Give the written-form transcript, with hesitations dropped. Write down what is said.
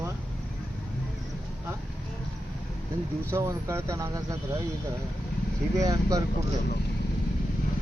ಹಾಂ, ಹಿಂಗೆ ದಿವಸ ಒಂದು ಕಳ್ತನ ಆಗಕತ್ರ ಇದು CBI enquiry ಕೊಡ್ರಿ.